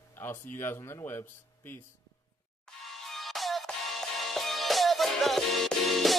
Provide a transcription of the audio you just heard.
I'll see you guys on the interwebs. Peace.